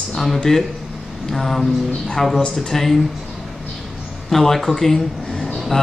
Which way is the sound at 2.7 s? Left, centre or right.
Centre.